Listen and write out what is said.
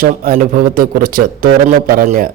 അനുഭവത്തെക്കുറിച്ച് തുറന്നു പറഞ്ഞ്.